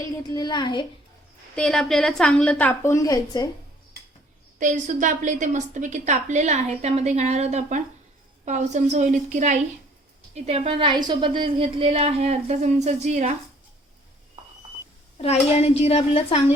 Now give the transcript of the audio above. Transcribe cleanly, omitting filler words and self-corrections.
तेल घेतलेलं आहे. तेल आपल्याला चांगलं तापवून घ्यायचं आहे. तेलसुद्धा आपल्या इथे मस्तपैकी तापलेलं आहे. त्यामध्ये घेणार आहोत आपण पाव चमचा होईल इतकी राई. इथे आपण राईसोबतच घेतलेला आहे अर्धा चमचा जिरा. राई आणि जिरा आपल्याला चांगलं